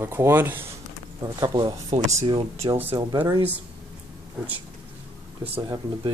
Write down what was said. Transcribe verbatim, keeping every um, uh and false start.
Acquired are a couple of fully sealed gel cell batteries, which just so happen to be.